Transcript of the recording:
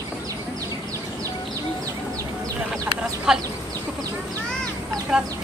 खतरा से खाली खतरा।